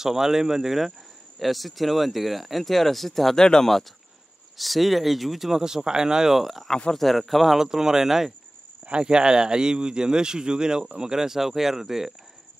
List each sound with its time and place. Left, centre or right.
0.0 s speech: centre
5.6 s speech: centre
6.3 s speech: centre
7.5 s speech: centre
8.8 s a man's voice: right; by 12.1 s centre